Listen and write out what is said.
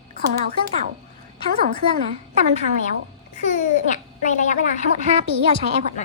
ของเราเครื่องเก่าทั้งสองเครื่องนะ แต่มันพังแล้ว คือเนี่ยในระยะเวลาทั้งหมด 5 ปีที่เราใช้ AirPods มา